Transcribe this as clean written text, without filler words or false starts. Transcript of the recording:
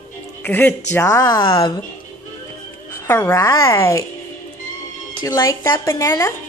Good job. All right. Do you like that banana?